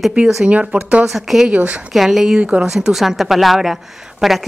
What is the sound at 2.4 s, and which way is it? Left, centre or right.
Speech, right.